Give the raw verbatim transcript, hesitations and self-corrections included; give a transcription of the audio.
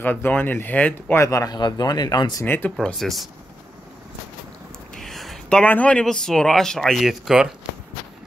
يغذون ال head، وأيضا راح يغذون ال uncinate process. طبعا هوني بالصورة إيش راح يذكر؟